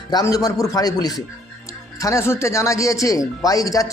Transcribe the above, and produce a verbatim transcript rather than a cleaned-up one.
রামজীবনপুর ফাঁড়ি পুলিশে। স্থানীয় সূত্রে জানা গিয়েছে, বাইক যাচ্ছিল।